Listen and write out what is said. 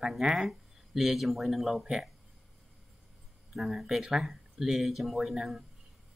បញ្ញាលាយជាមួយនឹងលោភៈហ្នឹងហើយ ពេលខ្លះលាយជាមួយនឹង